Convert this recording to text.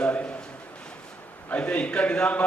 అయితే ఇక్కడ నిజామాబాద్.